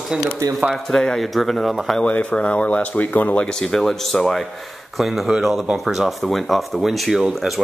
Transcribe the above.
Cleaned up the M5 today. I had driven it on the highway for an hour last week going to Legacy Village, so I cleaned the hood, all the bumpers off the windshield, as well.